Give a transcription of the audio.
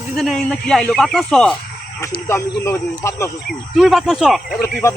না কি আইলো পাতনা ছ। আসলে তো আমি কোন পাত মাছ তুই। তুমি পাতনা ছ। এবারে তুই পাত।